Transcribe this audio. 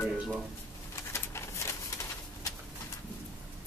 As well.